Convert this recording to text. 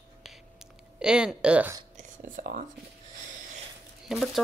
And ugh, this is awesome. Number